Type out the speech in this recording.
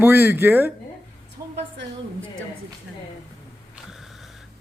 뭐예요 이게? 처음 봤어요. 음식점 이렇게 하는 거.